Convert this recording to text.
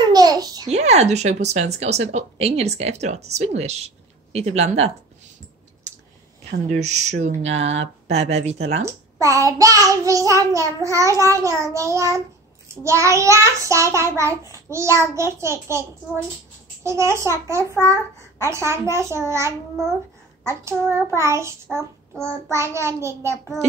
Yeah, du sjöng på svenska och sen engelska efteråt. Swinglish. Lite blandat. Kan du sjunga Bä bä vita lamm?